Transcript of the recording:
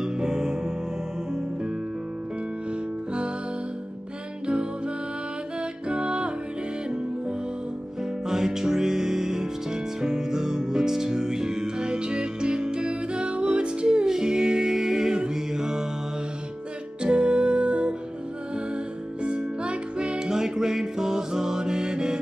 Moon. Up and over the garden wall, I drifted through the woods to you. I drifted through the woods to you. Here we are, The two of us, like rain falls on an